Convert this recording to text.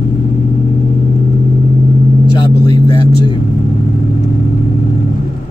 Which I believe that too.